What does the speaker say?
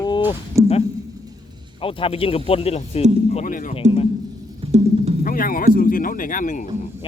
ฮะ เอาทาไปกินกับปนดิล่ะซื้อปนแข็งมา เขายังว่ามาซื้อลูกชิ้นเขาในงานหนึ่ง